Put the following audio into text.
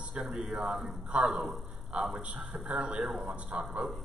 It's going to be on carload, which apparently everyone wants to talk about.